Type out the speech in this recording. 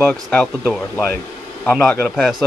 Bucks out the door. Like, I'm not gonna pass